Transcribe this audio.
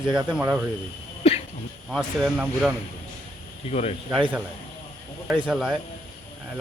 জায়গাতে মার্ডার হয়ে যায়। আমার ছেলের নাম বুরহানুদ্দিন। কি করে? গাড়ি চালায়।